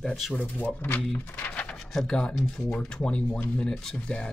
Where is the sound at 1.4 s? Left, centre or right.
Left.